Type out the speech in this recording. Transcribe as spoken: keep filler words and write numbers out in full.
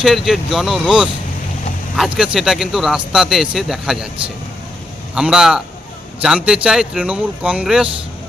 যে জনরোষ আজকে সেটা কিন্তু রাস্তাতে এসে দেখা যাচ্ছে। আমরা জানতে চাই, তৃণমূল কংগ্রেস।